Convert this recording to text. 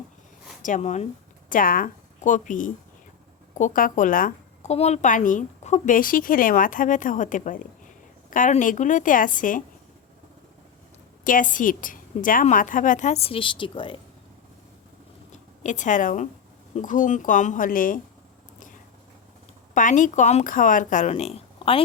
যেমন চা, coffee, Coca Cola, কোমল পানি খুব বেশি খেলে মাথা ব্যথা হতে পারে, কারণ এগুলোতে আছে ক্যাসিড, যা মাথা ব্যথা সৃষ্টি করে। এছাড়াও ঘুম কম হলে, পানি কম খাওয়ার কারণে অনেক।